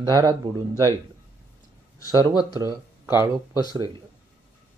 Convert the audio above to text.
अंधारात बुडून जाईल. सर्वत्र काळोख पसरेल.